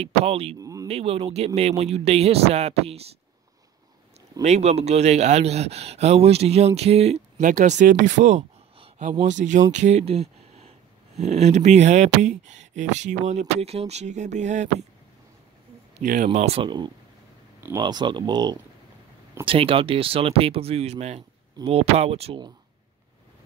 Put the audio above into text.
Paulie, Mayweather don't get mad when you date his side piece. Mayweather goes, I wish the young kid, like I said before, I want the young kid to be happy. If she want to pick him, she can be happy. Yeah, motherfucker, boy. Tank out there selling pay-per-views, man. More power to him.